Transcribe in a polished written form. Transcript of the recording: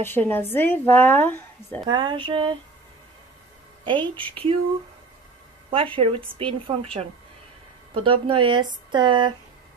Się nazywa, zakażę, HQ Washer with Spin Function. Podobno jest.